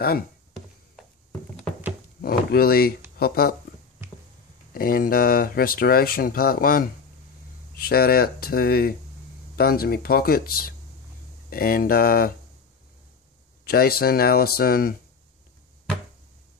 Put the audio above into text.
Done. Old Willie hop up and restoration part 1. Shout out to Buns in Me Pockets and Jason, Allison,